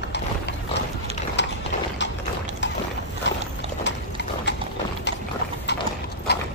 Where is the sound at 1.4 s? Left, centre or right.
Left.